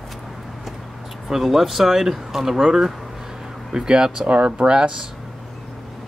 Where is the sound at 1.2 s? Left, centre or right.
Centre.